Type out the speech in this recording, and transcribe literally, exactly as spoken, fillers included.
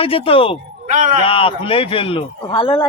লাগছে তো, যা খুলেই ফেললো। ভালো।